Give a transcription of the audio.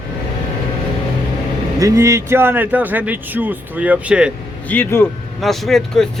Він її тяне, навіть не чувствує вообще. Їду на швидкості.